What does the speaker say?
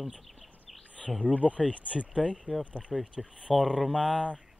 V hlubokých citech, jo, v takových těch formách.